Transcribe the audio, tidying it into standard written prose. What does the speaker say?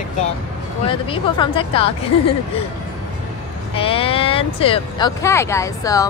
TikTok. We're the people from TikTok. And two. Okay, guys, so.